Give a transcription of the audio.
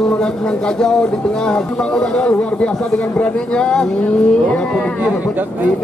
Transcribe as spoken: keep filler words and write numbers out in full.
Nang Kajau di tengah mengudara luar biasa dengan beraninya. Ya, puniki dapat.